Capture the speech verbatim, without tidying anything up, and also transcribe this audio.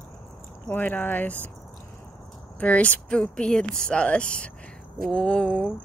White eyes. Very spoopy and sus. Whoa.